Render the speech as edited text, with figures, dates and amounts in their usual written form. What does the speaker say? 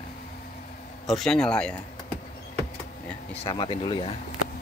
Harusnya nyala ya. Ya, ini saya matiin dulu ya.